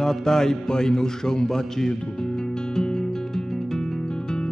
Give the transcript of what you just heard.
Na taipa e no chão batido.